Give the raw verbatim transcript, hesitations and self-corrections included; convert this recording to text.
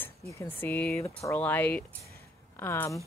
You can see the perlite. Um,